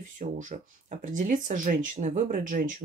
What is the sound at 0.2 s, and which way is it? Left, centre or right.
Speech, right.